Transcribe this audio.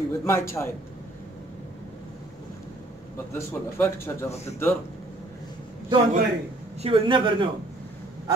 With my child. But this will affect شجرة الدر. Don't worry, she will never know.